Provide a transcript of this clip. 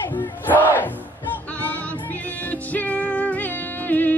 Choice. Our future is.